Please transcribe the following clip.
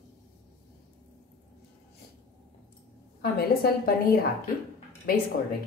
ಆಮೇಲೆ ಸ್ವಲ್ಪ ನೀರು ಹಾಕಿ ಬೇಯಿಸ್ಕೊಳ್ಬೇಕು.